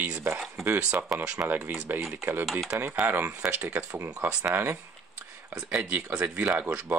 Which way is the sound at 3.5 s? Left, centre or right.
Right.